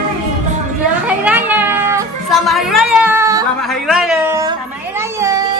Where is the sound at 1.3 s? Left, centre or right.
Centre.